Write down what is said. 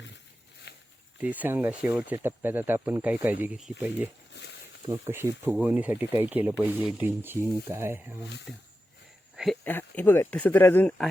ते सांगा. शेवटच्या टप्प्यात आता आपण काय काळजी घेतली पाहिजे किंवा कशी फुगवणीसाठी काय केलं पाहिजे, ड्रिंचिंग काय? हा, हे बघा, तसं तर अजून.